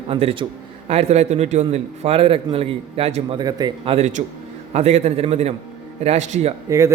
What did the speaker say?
അന്തരിച്ചു. 1991-ൽ ഭാരതരത്ന നൽകി രാജ്യം അദ്ദേഹത്തെ ആദരിച്ചു. അദ്ദേഹത്തിന്റെ ജന്മദിനം രാഷ്ട്രീയ ഏകദിന.